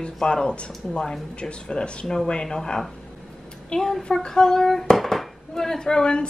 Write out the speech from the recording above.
Use bottled lime juice for this. No way, no how. And for color, I'm going to throw in